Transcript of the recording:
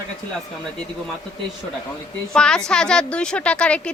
টাকা ছিল, আজকে আমরা দিয়ে দিব মাত্র 2300 টাকা, অনলি 2300। 5200 টাকার একটি।